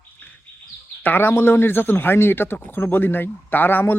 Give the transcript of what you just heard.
তার আমলেও নির্যাতন হয়নি এটা তো কখনো বলি নাই। তার আমলে।